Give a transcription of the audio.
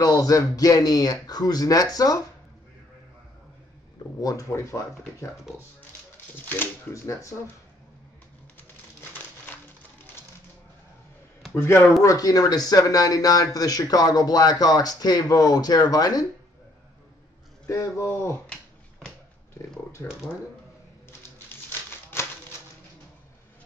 Evgeny Kuznetsov. 125 for the Capitals. Evgeny Kuznetsov. We've got a rookie number to 799 for the Chicago Blackhawks, Teuvo Teravainen. Teuvo Teravainen.